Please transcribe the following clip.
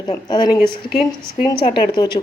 அதை நீங்கள் ஸ்க்ரீன்ஷாட்டை எடுத்து வச்சு.